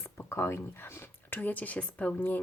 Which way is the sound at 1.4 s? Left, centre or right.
Left.